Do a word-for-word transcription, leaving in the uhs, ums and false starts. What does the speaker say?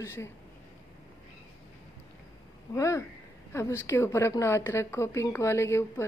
से। वाह, अब उसके ऊपर अपना हाथ रखो, पिंक वाले के ऊपर।